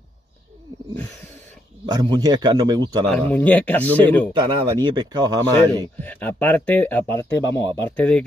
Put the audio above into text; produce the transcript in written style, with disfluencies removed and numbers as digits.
Almuñécar no me gusta nada. Almuñécar no me gusta nada, ni he pescado jamás allí. Aparte, vamos, aparte de